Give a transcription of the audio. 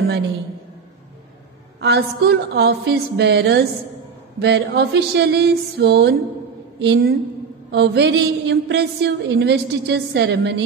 Our school office bearers were officially sworn in a very impressive investiture ceremony.